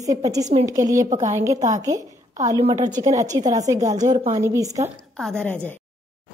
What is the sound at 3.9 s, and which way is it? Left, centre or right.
Speech, right.